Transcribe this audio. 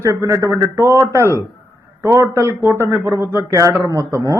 చెప్పినటువంటి టోటల్ కూటమి ప్రభుత్వ క్యాడర్ మొత్తము.